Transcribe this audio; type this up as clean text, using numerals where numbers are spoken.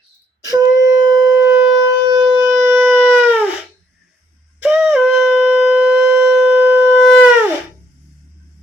(no speech)